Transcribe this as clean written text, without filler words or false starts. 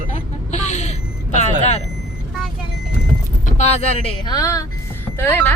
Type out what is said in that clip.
बाजार, बाजार डे. हा, तर आहे ना.